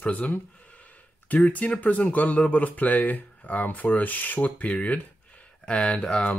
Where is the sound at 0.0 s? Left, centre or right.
Left.